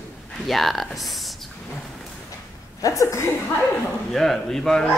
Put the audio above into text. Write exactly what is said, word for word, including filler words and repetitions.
Yes. That's cool. That's a good item. Yeah, Levi's.